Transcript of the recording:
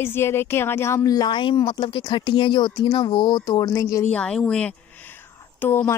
ये देखें आज हम लाइम मतलब कि खट्टियाँ जो होती हैं ना वो तोड़ने के लिए आए हुए हैं। तो हमारे।